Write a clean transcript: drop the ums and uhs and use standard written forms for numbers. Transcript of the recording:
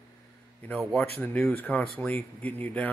You know, watching the news constantly, getting you down.